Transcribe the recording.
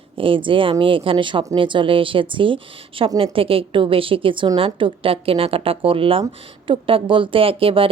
এই যে আমি এখানে স্বপ্নে চলে এসেছি। স্বপ্নের থেকে একটু বেশি কিছু না, টুকটাক কেনাকাটা করলাম। টুকটাক বলতে একেবারে।